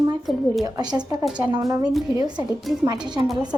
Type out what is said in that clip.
My full video. अशाच प्रकारच्या नवनवीन व्हिडिओसाठी प्लीज माझ्या चॅनलला.